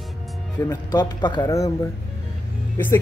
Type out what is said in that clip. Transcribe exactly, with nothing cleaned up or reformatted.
Fêmea top pra caramba. Esse aqui.